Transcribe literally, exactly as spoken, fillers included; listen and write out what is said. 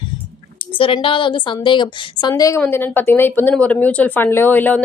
So ரெண்டாவது வந்து சந்தேகம். சந்தேகம் வந்து என்னென்னு பார்த்தீங்கன்னா, இப்போ வந்து நம்ம ஒரு மியூச்சுவல் ஃபண்ட்லையோ இல்லை வந்து.